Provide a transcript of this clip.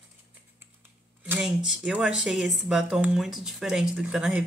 Gente, eu achei esse batom muito diferente do que tá na revista.